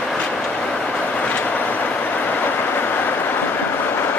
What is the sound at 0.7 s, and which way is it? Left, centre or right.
Vehicle, centre.